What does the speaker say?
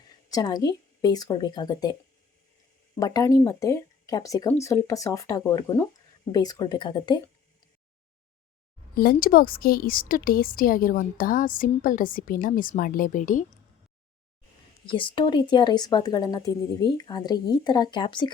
ಚೆನ್ನಾಗಿ ಬೇಯಿಸ್ಕೊಳ್ಬೇಕಾಗತ್ತೆ. ಬಟಾಣಿ ಮತ್ತು ಕ್ಯಾಪ್ಸಿಕಮ್ ಸ್ವಲ್ಪ ಸಾಫ್ಟ್ ಆಗೋವರೆಗೂ ಬೇಯಿಸ್ಕೊಳ್ಬೇಕಾಗತ್ತೆ. ಲಂಚ್ ಬಾಕ್ಸ್ಗೆ ಇಷ್ಟು ಟೇಸ್ಟಿಯಾಗಿರುವಂತಹ ಸಿಂಪಲ್ ರೆಸಿಪಿನ ಮಿಸ್ ಮಾಡಲೇಬೇಡಿ. ಎಷ್ಟೋ ರೀತಿಯ ರೈಸ್ ಬಾತ್ಗಳನ್ನು ತಿಂದಿದ್ದೀವಿ, ಆದರೆ ಈ ಥರ ಕ್ಯಾಪ್ಸಿಕಮ್.